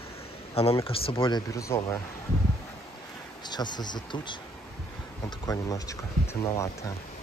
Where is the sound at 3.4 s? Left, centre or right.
Centre.